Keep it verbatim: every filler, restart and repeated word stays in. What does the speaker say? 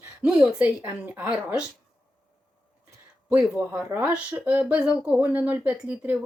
Ну і оцей ем, гараж. Пиво гараж е, безалкогольне нуль цілих п'ять десятих літрів.